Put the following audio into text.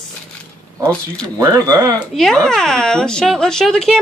Oh, so you can wear that. Yeah, let's show the camera.